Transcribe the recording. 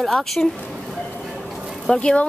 El auction. Porque vamos.